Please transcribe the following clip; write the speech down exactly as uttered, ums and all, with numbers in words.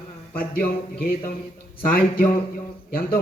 పద్యం, గీతం, సాహిత్యం ఎంతో.